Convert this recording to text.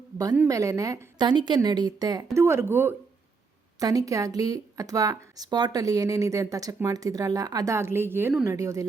ಬಂದ ಮೇಲೇ ತನಿಖೆ ನಡೆಯುತ್ತೆ. ಅದುವರೆಗೂ ತನಿಖೆ ಆಗಲಿ ಅಥವಾ ಸ್ಪಾಟಲ್ಲಿ ಏನೇನಿದೆ ಅಂತ ಚೆಕ್ ಮಾಡ್ತಿದ್ರಲ್ಲ, ಅದಾಗಲಿ ಏನೂ ನಡೆಯೋದಿಲ್ಲ.